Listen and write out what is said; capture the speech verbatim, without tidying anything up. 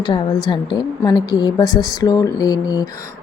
Travels అంటే మనకి ఏ బస్సెస్లో లేని.